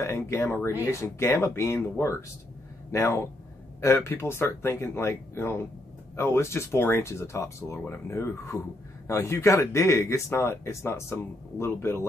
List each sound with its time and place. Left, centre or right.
0.0 s speech: left